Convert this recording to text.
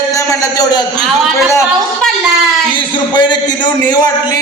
नाही म्हणला तेवढ्या 30 अहो, आता रुपयाला पाऊस पडलाय. 30 रुपये किलो नी वाटली.